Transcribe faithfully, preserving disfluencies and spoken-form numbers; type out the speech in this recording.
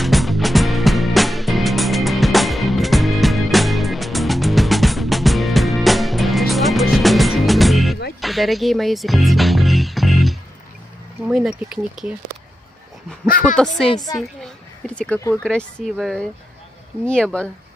Дорогие мои зрители, мы на пикнике, фотосессии. Смотрите, какое красивое небо.